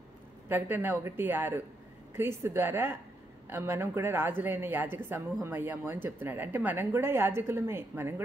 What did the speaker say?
ప్రకటన 1:6, క్రీస్తు ద్వారా మనం కూడా రాజులైన యాజక సమూహం అయ్యాము అని చెప్తున్నాడు. అంటే మనం కూడా యాజకులమే, మనం కూడా.